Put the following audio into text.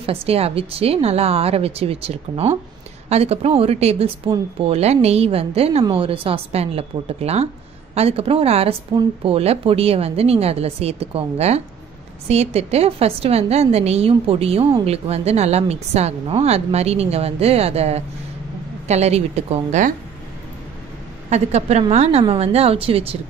ஃபஸ்ட்டே அவிச்சு நல்லா ஆற வச்சு வச்சுருக்கணும். அதுக்கப்புறம் ஒரு டேபிள் ஸ்பூன் போல் நெய் வந்து நம்ம ஒரு சாஸ்பேனில் போட்டுக்கலாம். அதுக்கப்புறம் ஒரு அரை ஸ்பூன் போல் பொடியை வந்து நீங்கள் அதில் சேர்த்துக்கோங்க. சேர்த்துட்டு ஃபஸ்ட்டு வந்து அந்த நெய்யும் பொடியும் உங்களுக்கு வந்து நல்லா மிக்ஸ் ஆகணும். அது மாதிரி நீங்கள் வந்து அதை கிளறி விட்டுக்கோங்க. அதுக்கப்புறமா நம்ம வந்து அவிச்சு வச்சுருக்க.